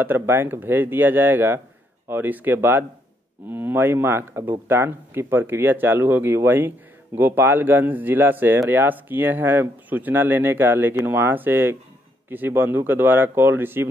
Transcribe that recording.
पत्र बैंक भेज दिया जाएगा और इसके बाद मई माह का भुगतान की प्रक्रिया चालू होगी। वहीं गोपालगंज जिला से प्रयास किए हैं सूचना लेने का, लेकिन वहां से किसी बंधु के द्वारा कॉल रिसीव।